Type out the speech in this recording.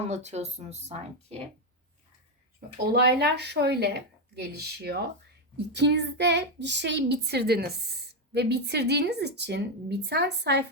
Anlatıyorsunuz sanki. Şimdi olaylar şöyle gelişiyor. İkiniz de bir şeyi bitirdiniz ve bitirdiğiniz için biten sayfa.